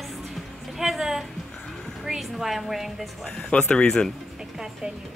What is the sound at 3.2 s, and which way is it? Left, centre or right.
Speech, centre.